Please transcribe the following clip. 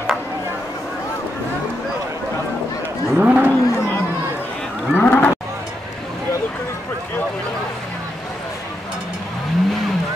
Yeah, look at this brick here.